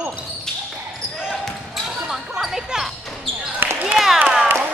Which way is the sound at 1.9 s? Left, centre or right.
Centre.